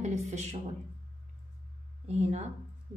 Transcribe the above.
بلف الشغل هنا.